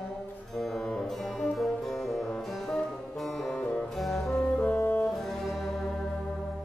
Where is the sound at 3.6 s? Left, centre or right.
Centre.